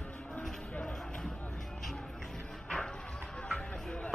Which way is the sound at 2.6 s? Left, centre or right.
Centre.